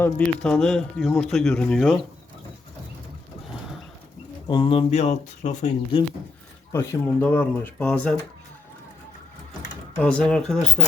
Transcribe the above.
Bir tane yumurta görünüyor. Ondan bir alt rafa indim. Bakayım bunda var mı? Bazen arkadaşlar.